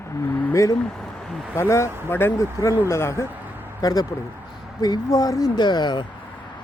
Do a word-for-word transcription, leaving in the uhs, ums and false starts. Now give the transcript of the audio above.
மேலும் பல மடங்கு திறன் உள்ளதாக கருதப்படுகிறது. இப்போ இவ்வாறு இந்த.